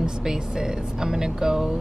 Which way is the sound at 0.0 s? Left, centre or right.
Centre.